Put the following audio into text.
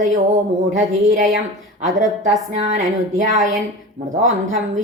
മൂഢധീരയം അതൃപ്തസ്നാനനുധ്യായൻ മൃതോന്ധം.